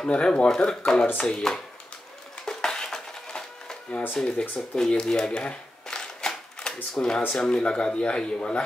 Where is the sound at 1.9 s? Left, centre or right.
Left.